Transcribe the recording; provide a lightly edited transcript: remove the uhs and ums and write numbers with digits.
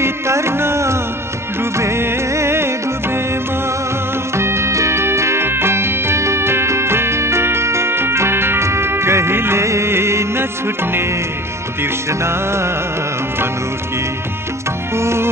तर्न डुबे डुबेमा। कहिले नछुट्ने तृष्णा भनौँ कि।